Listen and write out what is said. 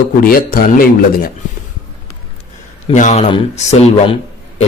கூடிய தன்மை உள்ளதுங்க. ஞானம், செல்வம்.